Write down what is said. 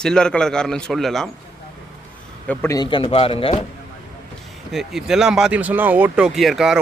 Silver colour காரன்னு சொல்லலாம். எப்படி நிற்கன்னு பாருங்கள். இதெல்லாம் பார்த்தீங்கன்னு சொன்னால் Otto gear car.